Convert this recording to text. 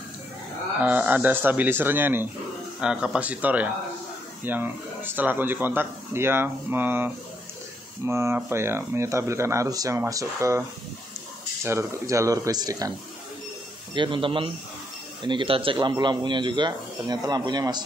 Ada stabilisernya nih, kapasitor ya, yang setelah kunci kontak dia menyetabilkan arus yang masuk ke jalur kelistrikan. Oke teman-teman, ini kita cek lampu-lampunya juga, ternyata lampunya masih.